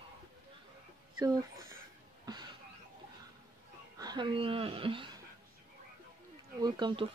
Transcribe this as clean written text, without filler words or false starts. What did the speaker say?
So welcome to.